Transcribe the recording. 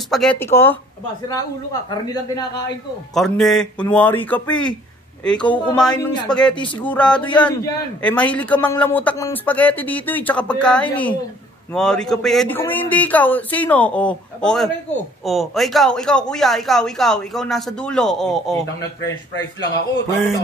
Spaghetti ko? Aba, sira ulo ka. Karne lang kinakain ko. Karne, kunwari ka pa eh. Eh, ikaw kumain ng spaghetti, sigurado yan. Eh, mahilig ka manglamutak ng spaghetti dito eh, tsaka pagkain eh. Kunwari ka pa eh. Eh, di kung hindi ikaw, sino? Oh, Aba, malay ko. Oh, ikaw, kuya, ikaw nasa dulo. Oh. Kitang nag-french fries lang ako. Tapos.